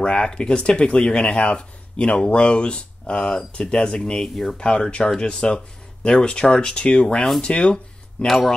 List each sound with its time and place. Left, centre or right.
0.0 s speech: left; by 4.6 s centre
4.6 s speech: centre